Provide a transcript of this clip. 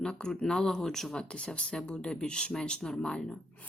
Налагоджуватися все буде більш-менш нормально.